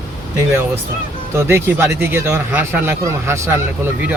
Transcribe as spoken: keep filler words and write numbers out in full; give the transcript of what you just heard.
এই অবস্থা। তো দেখি বাড়িতে গিয়ে যখন হাঁস রান্না করবো, হাঁস রান্নার কোনো ভিডিও।